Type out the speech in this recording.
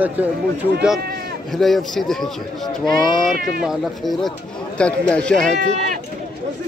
موجودة هنايا في سيدي حجاج. تبارك الله على خيرات تاع العشاء هذه.